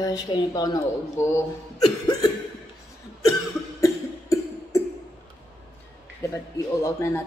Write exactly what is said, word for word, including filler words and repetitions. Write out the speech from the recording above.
Gosh, kaya pa ako nauubo. Dapat i-all out na natin.